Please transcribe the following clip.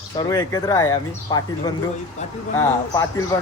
सर्व एकत्र आहे आम्ही, पाटील बंधू. हा, पाटील.